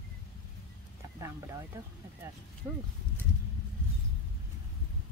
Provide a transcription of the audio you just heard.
ចាប់ដើមបដ ாய் ទៅ។